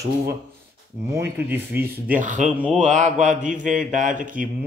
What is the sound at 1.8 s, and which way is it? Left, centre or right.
Speech, right.